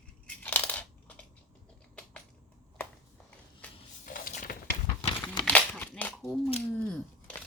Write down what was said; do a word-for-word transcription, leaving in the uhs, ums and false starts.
นี่ค่ะในคู่มือ